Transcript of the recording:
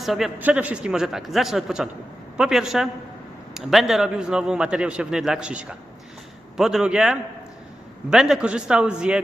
Sobie, przede wszystkim może tak, zacznę od początku. Po pierwsze, będę robił znowu materiał siewny dla Krzyśka. Po drugie, będę korzystał z jego